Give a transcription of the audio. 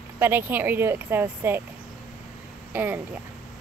But I can't redo it because I was sick. And yeah.